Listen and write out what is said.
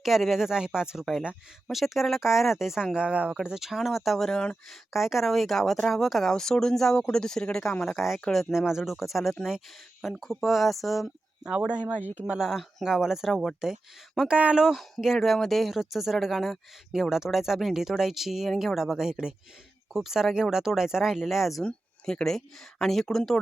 कॅरीबॅगच आहे 5 रुपयाला. मग शेतकऱ्याला काय राहतंय सांगा? गावाकडचं छान वातावरण. काय करावं, हे गावात राहावं का गाव सोडून जावं कुठे दुसरीकडे कामाला, काय कळत नाही, माझं डोकं चालत नाही. पण खूप असं आवड आहे माझी की मला गावालाच राहू वाटतंय. मग काय आलो घेवड्यामध्ये, रोजचंच रडगाणं, घेवडा तोडायचा, भेंडी तोडायची. आणि घेवडा बघा इकडे खूप सारा घेवडा तोडायचा राहिलेला आहे अजून इकडे. आणि इकडून तोड.